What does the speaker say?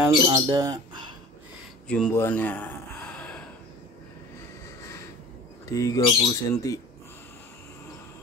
Ada jumboannya 30 cm.